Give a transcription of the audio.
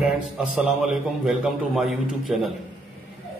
Friends, अस्सलाम वालेकुम, welcome to my YouTube channel.